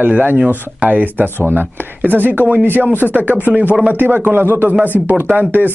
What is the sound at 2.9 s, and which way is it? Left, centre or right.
Speech, left.